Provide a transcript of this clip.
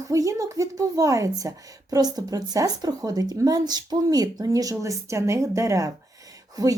Хвоїнок відбувається, просто процес проходить менш помітно, ніж у листяних дерев.